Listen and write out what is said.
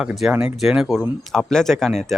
जेणेकरून आपल्याच एका नेत्या.